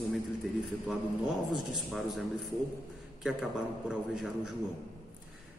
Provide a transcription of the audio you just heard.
Momento ele teria efetuado novos disparos de arma de fogo que acabaram por alvejar o João.